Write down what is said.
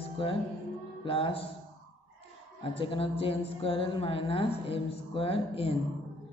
Square plus, আচ্ছা, এখানে হচ্ছে n square L minus m square N।